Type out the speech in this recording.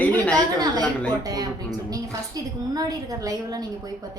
உங்களுக்காக நான் லைவ் போட்டேன் அப்படின்னு சொல்லி நீங்கள் ஃபர்ஸ்ட் இதுக்கு முன்னாடி இருக்கிற லைவ்லாம் நீங்கள் போய் பார்த்தீங்க.